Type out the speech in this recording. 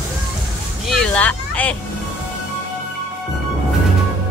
Gila, eh.